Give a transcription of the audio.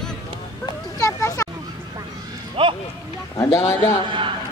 Anjang-anjang.